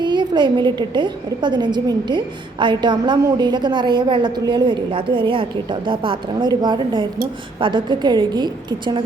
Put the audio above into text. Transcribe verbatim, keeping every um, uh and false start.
ഫ്ലെയിമിലിട്ടിട്ട് ഒരു പതിനഞ്ച് മിനിറ്റ് ആയിട്ടോ. നമ്മൾ ആ മൂടിയിലൊക്കെ നിറയെ വെള്ളത്തുള്ളികൾ വരില്ല, അതുവരെ ആക്കിയിട്ടോ. അത് ആ പാത്രങ്ങൾ ഒരുപാടുണ്ടായിരുന്നു. അപ്പോൾ അതൊക്കെ കഴുകി കിച്ചണൊക്കെ.